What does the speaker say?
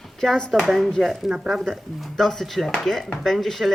Ciasto będzie naprawdę dosyć lepkie, będzie się